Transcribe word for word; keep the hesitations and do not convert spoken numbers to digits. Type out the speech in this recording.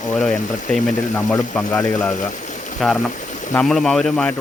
ഓരോ എന്റർടൈൻമെൻറ്റിൽ നമ്മളും പങ്കാളികളാകുക. കാരണം നമ്മളും അവരുമായിട്ട്.